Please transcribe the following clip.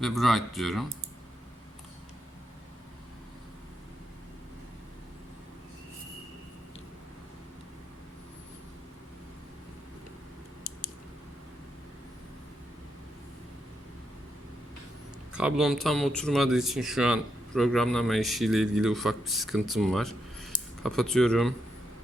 Ve write diyorum. Kablom tam oturmadığı için şu an programlama işiyle ilgili ufak bir sıkıntım var. Kapatıyorum.